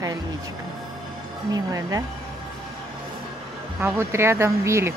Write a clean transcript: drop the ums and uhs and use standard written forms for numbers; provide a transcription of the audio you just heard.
Колечко. Милая, да? А вот рядом велик.